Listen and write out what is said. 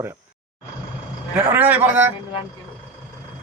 ഒരു കാര്യം പറഞ്ഞേ.